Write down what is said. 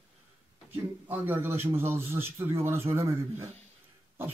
Kim, hangi arkadaşımız aldısa çıktı diyor, bana söylemedi bile.